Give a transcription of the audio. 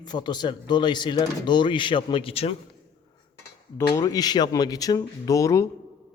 Fotosel. Dolayısıyla doğru iş yapmak için doğru.